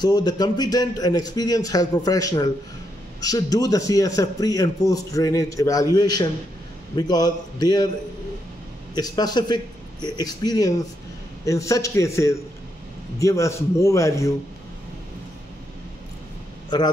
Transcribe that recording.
So the competent and experienced health professional should do the CSF pre and post drainage evaluation, because their specific experience in such cases give us more value rather.